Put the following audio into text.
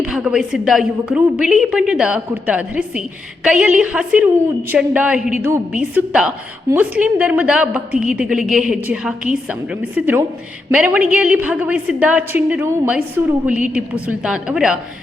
ಭಾಗವಹಿಸಿದ್ದ ಯುವಕರು ಬಿಳಿ ಬಣ್ಣದ ಕುರ್ತಾ ಧರಿಸಿ, ಕೈಯಲ್ಲಿ ಹಸಿರು ಜೆಂಡಾ ಹಿಡಿದು ಬೀಸುತ್ತಾ ಮುಸ್ಲಿಂ ಧರ್ಮದ ಭಕ್ತಿಗೀತೆಗಳಿಗೆ ಹೆಜ್ಜೆ ಹಾಕಿ ಸಂಭ್ರಮಿಸಿದರು. ಮೆರವಣಿಗೆಯಲ್ಲಿ ಭಾಗವಹಿಸಿದ್ದ ಚಿಣ್ಣರು ಮೈಸೂರು ಹುಲಿ ಟಿಪ್ಪು ಸುಲ್ತಾನ್ ಅವರ